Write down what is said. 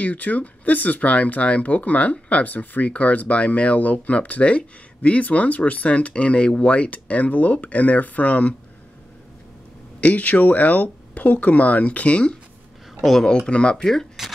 YouTube, this is Primetime Pokemon. I have some free cards by mail open up today. These ones were sent in a white envelope and they're from HOL Pokemon King. I'll open them up here.